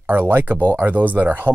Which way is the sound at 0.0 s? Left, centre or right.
Right.